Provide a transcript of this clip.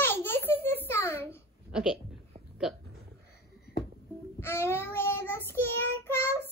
Hey, this is a song. Okay, go. I'm a little scarecrow.